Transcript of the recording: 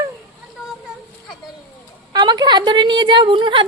আমাকে হাত ধরে নিয়ে যাও, বুনুর হাত।